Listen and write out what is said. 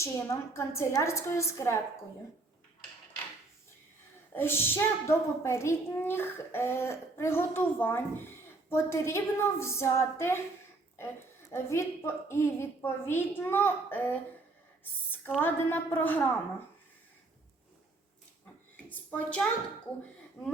Чином канцелярською скрепкою. Ще до попередніх приготувань потрібно взяти і відповідно складена програма. Спочатку.